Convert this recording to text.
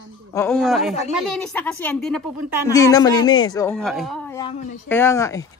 Oo nga eh. Pag malinis na kasi yan, hindi na pupunta na Hindi na malinis. Oo nga eh. Oo, hayaan mo na siya. Kaya nga eh.